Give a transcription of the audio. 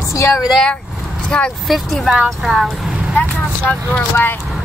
See over there? It's going 50 miles per hour. That's how subs were away.